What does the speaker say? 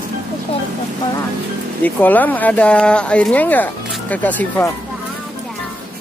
Ke kolam. Di kolam ada airnya nggak, Kakak Siva? Nggak ada.